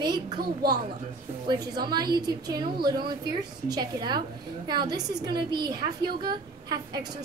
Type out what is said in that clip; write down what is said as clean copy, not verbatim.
Big Koala, which is on my YouTube channel, Little and Fierce. Check it out. Now this is going to be half yoga, half exercise.